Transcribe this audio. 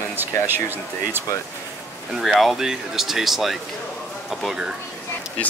Cashews and dates, but in reality, it just tastes like a booger. These